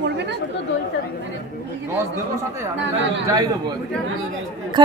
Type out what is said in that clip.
রস দেবো সাথে, যাই দেবো।